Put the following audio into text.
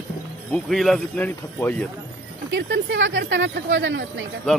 भूकही लागत नाही आणि थकवाही येत नाही. कीर्तन सेवा करताना थकवा जाणवत नाही का?